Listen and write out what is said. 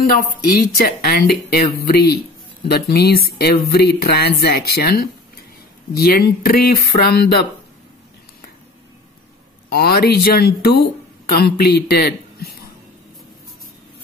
Of each and every, that means every transaction entry from the origin to completed.